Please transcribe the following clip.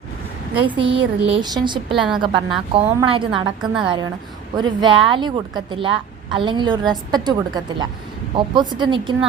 Guys, ഈ റിലേഷൻഷിപ്പിലെന്നൊക്കെ പറഞ്ഞാൽ common ആയിട്ട് നടക്കുന്ന കാര്യമാണ്. ഒരു വാല്യൂ കൊടുക്കത്തില്ല, അല്ലെങ്കിൽ ഒരു റെസ്പെക്റ്റ് കൊടുക്കത്തില്ല. ഓപ്പോസിറ്റ് നിൽക്കുന്ന.